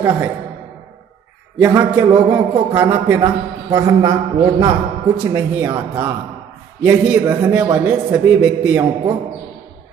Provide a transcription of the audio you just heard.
है। यहाँ के लोगों को खाना पीना, पहनना ओढ़ना कुछ नहीं आता। यही रहने वाले सभी व्यक्तियों को।